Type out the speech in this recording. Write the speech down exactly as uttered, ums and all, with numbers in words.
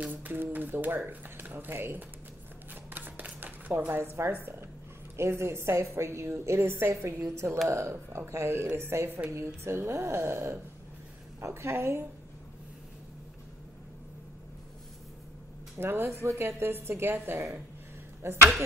Do the work, okay? Or vice versa. Is it safe for you? It is safe for you to love, okay? It is safe for you to love, okay? Now let's look at this together. Let's look at